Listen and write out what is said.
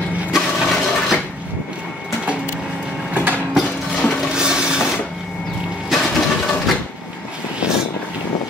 (no speech)